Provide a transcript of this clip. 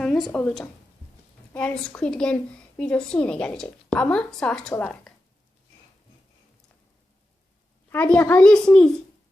Olacağım. Yani Squid Game videosu yine gelecek. Ama savaşçı olarak. Hadi yapabilirsiniz.